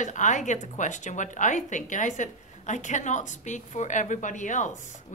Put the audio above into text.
I get the question what I think, and I said, I cannot speak for everybody else.